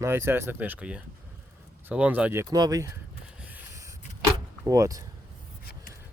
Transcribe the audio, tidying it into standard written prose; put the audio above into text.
Навіть сервісна книжка є. Салон ззаді як новий. От.